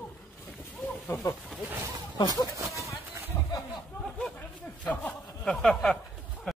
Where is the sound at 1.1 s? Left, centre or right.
Left.